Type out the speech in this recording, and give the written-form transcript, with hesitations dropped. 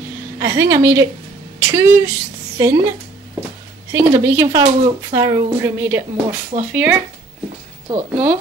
I think I made it too thin. I think the baking flour would have made it more fluffier. Don't know.